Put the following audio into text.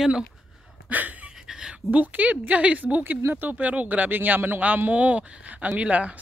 Yan oh. Bukid guys, bukid na to, pero grabe ang yaman ng amo ang nila.